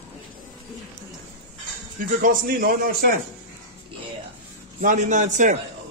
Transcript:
Wie viel kosten die? 99 Cent. Yeah. 99 Cent.